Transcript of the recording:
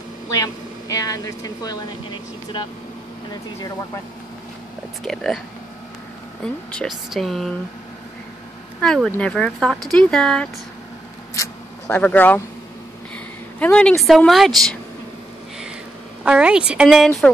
Lamp, and there's tin foil in it, and it heats it up, and it's easier to work with. Let's get a... Interesting. I would never have thought to do that. Clever girl. I'm learning so much. All right, and then for